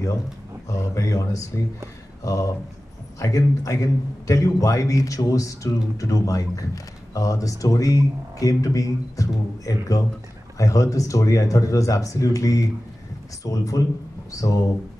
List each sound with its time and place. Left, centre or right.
0.7 s a man's voice: left